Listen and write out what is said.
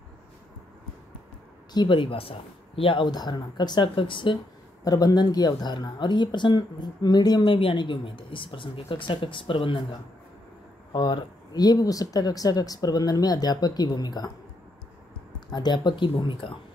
की परिभाषा या अवधारणा, कक्षा कक्ष प्रबंधन की अवधारणा। और ये प्रश्न मीडियम में भी आने की उम्मीद है इस प्रश्न के, कक्षा कक्ष प्रबंधन का। और ये भी पूछ सकता है कक्षा कक्ष प्रबंधन में अध्यापक की भूमिका, अध्यापक की भूमिका।